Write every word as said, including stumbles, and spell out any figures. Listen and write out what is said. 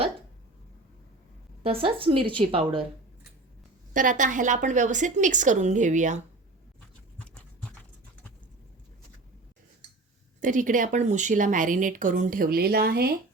तसंच मिरची पावडर. तर आता ह्याला आपण व्यवस्थित मिक्स करून घेऊया. तर इकडे आपण मुशीला मॅरिनेट करून ठेवलेलं आहे.